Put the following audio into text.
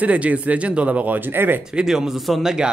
Sileceksin sileceksin, dolaba koyacaksın. Evet, videomuzun sonuna geldik.